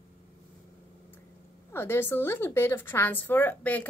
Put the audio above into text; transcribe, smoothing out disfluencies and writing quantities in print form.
Oh, there's a little bit of transfer.